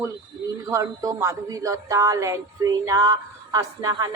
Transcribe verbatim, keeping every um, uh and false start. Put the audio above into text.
নীলঘণ্ট, Madhabilata, lantana, Hasnahana.